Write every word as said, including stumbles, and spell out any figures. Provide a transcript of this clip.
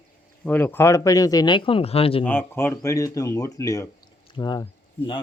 ઓલું ખડ પડ્યું તો એ નાખ્યું ને હાંજનું? આ ખડ પડ્યું તો મોટલી. હા. ના.